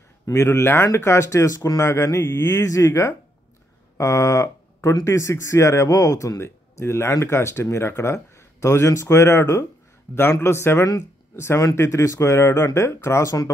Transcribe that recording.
మీరు land cost వేసుకున్నా కానీ ఈజీగా 26 CR above అవుతుంది ఇది ల్యాండ్ కాస్ట్. మీరు అక్కడ 1000 స్క్వేర్ యార్డు, దాంట్లో 773 స్క్వేర్ యార్డు అంటే క్రాస్ ఉండటం.